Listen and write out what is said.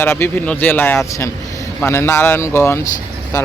যারা বিভিন্ন জেলায় আছেন, মানে নারায়ণগঞ্জ, তারপর।